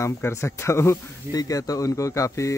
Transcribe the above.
काम कर सकता हूँ, ठीक है। तो उनको काफ़ी।